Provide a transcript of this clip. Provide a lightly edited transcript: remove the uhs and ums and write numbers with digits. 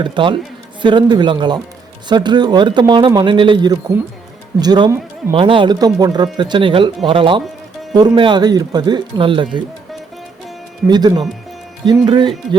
எடுத்தால் சிறந்து விளங்கலாம். சற்று வருத்தமான மனநிலை இருக்கும். ஜுரம், மன அழுத்தம் போன்ற பிரச்சனைகள் வரலாம். பொறுமையாக இருப்பது நல்லது. மிதுனம். இன்று.